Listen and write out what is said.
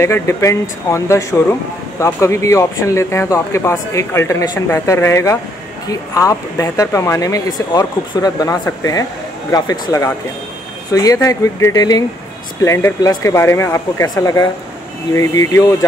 Depends on the showroom. तो आप कभी भी ये ऑप्शन लेते हैं तो आपके पास एक अल्टरनेशन बेहतर रहेगा कि आप बेहतर पैमाने में इसे और खूबसूरत बना सकते हैं ग्राफिक्स लगा के। सो ये था quick detailing Splendor plus के बारे में। आपको कैसा लगा ये वीडियो?